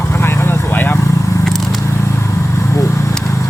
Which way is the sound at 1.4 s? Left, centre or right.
Centre.